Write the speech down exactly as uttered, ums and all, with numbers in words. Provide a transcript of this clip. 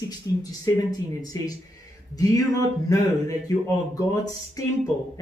sixteen to seventeen, it says, "Do you not know that you are God's temple?"